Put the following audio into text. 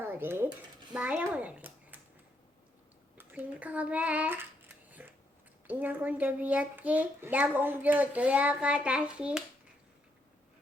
말해버렸어. 핑커벨, 인어공주 비었지? 인어공주 돌아가 다시.